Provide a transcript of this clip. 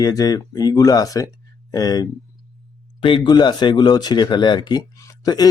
যে ইগুলো আছে, পেটগুলো আছে, এগুলোও ছিঁড়ে ফেলে আর কি। তো।